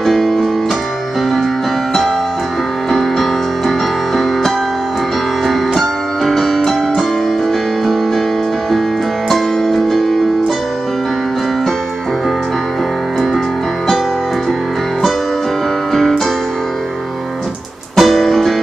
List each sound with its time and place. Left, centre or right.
0.0 s music: centre
2.9 s music: centre
5.5 s music: centre
9.3 s music: centre
15.9 s music: centre
17.9 s music: centre